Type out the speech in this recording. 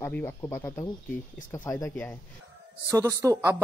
अभी आपको बताता हूँ कि इसका फ़ायदा क्या है। सो दोस्तों, अब।